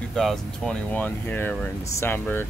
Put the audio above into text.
2021 here. We're in December.